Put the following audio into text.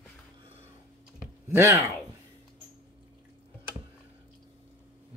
Now,